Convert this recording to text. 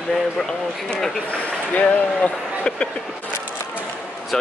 Man, we're all here. Yeah. So.